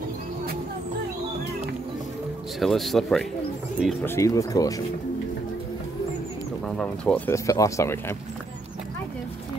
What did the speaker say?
This hill is slippery. Please proceed with caution. Don't remember having to walk through this bit last time we came. I do.